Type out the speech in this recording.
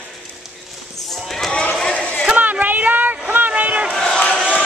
Come on, Raider! Come on, Raider!